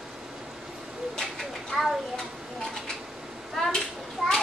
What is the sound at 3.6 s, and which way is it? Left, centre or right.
Children playing, centre.